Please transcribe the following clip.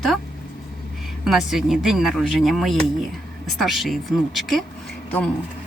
У нас сьогодні день народження моєї старшої внучки, тому